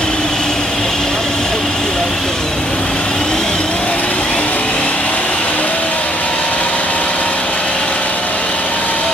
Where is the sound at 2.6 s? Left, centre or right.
Left.